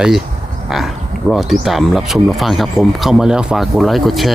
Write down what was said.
รอติดตามรับชมรับฟังครับผม เข้ามาแล้วฝากกดไลค์กดแชร์